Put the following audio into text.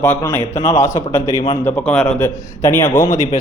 பார்க்கணும்னு நான் எத்தனை நாள் ஆசைப்பட்டேன் தெரியுமான்னு இந்த பக்கம் வேற வந்து தனியாக கோமதி.